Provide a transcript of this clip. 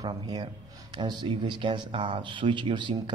From here, as you guys can switch your SIM.